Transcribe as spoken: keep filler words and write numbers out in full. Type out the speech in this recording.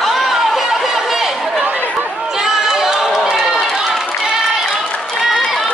哦，OK OK OK，加油加油加油加油！